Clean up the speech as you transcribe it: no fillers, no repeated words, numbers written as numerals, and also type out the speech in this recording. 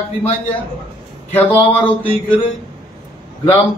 Chakri manya, kheto abaro twi kwrwi, gram.